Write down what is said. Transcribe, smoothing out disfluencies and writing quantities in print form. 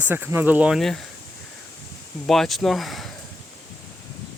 Як на долоні. Бачно.